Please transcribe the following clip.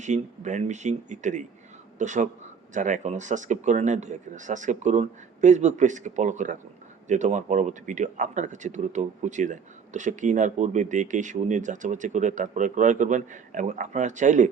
Machine, brand machine ইত্যাদি। দর্শক, যারা এখনও সাবস্ক্রাইব করেন নাই, দয়া করে সাবস্ক্রাইব করুন, ফেসবুক পেজকে ফলো করে রাখুন, যে তোমার পরবর্তী ভিডিও আপনার কাছে দ্রুত পৌঁছে যায়। দর্শক, কেনার পূর্বে দেখে শুনে যাচাই বাছাই করে তারপরে ক্রয় করবেন এবং আপনারা চাইলে।